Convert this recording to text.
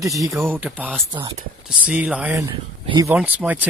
Did he go, the bastard? The sea lion. He wants my